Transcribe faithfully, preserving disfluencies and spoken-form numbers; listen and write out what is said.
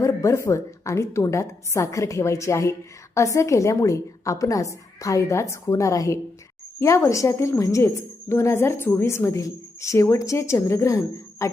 बर्फ आणि तोंडात साखर ठेवायची आहे. असं केल्यामुळे आपणास फायदाच होणार आहे. या वर्षातील म्हणजेच दोन हजार चोवीसमधील शेवटचे चंद्रग्रहण.